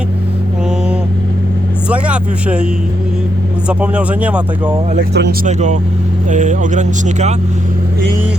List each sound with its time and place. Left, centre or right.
1.9 s speech: centre
3.7 s speech: centre
4.9 s speech: right
5.5 s speech: right